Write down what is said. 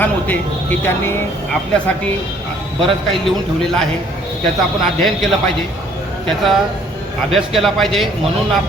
होते की त्यांनी आपल्यासाठी बरंच काही लिहून ठेवलेलं आहे. त्याचं आपण अध्ययन केलं पाहिजे, त्याचा अभ्यास केला पाहिजे. म्हणून.